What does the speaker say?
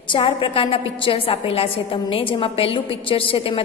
ચાર પ્રકારના પિક્ચર્સ આપેલા છે તમને, જેમાં પહેલું પિક્ચર છે તેમાં